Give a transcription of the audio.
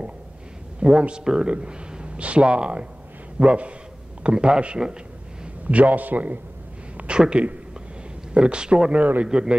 Warm-spirited, sly, rough, compassionate, jostling, tricky, and extraordinarily good-natured.